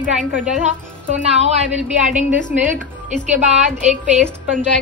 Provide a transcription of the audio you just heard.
Grind कर दिया था। So now I will be adding this milk. इसके बाद एक पेस्ट बन जाएगा।